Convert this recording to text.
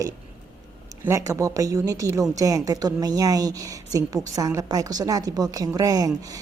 และก็บ่ไปอยู่ในที่โล่งแจ้ง ใต้ต้นไม้ใหญ่ สิ่งปลูกสร้างและป้ายโฆษณาที่บ่แข็งแรง